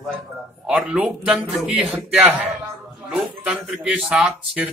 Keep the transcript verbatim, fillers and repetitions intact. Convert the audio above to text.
और लोकतंत्र की हत्या है। लोकतंत्र के साथ छेड़।